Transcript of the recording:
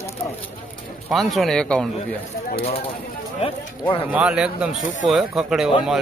551 રૂપિયા. માલ એકદમ સૂકો હે, ખખડેવો માલ.